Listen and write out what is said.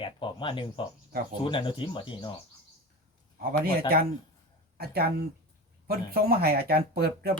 8พร้อมมา1พร้อม ครับผม 0นั่นเอาทิมบ่ที่เนาะ เอาวันนี้อาจารย์เพิ่นส่งมาให้อาจารย์เปิดเรียบ